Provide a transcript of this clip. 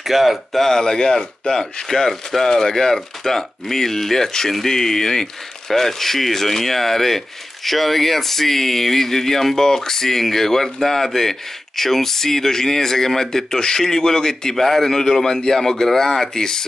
Scarta la carta, scarta la carta, mille accendini, facci sognare. Ciao ragazzi, video di unboxing, guardate, c'è un sito cinese che mi ha detto scegli quello che ti pare, noi te lo mandiamo gratis.